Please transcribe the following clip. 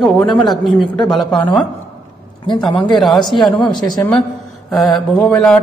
ඕනෑම ලග්න හිමියෙකුට බලපානවා. ඉතින් තමන්ගේ රාශිය අනුව විශේෂයෙන්ම බොහෝ වෙලාවට.